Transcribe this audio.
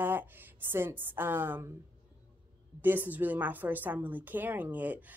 Since this is really my first time really carrying it.